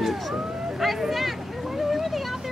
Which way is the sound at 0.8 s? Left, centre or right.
Centre.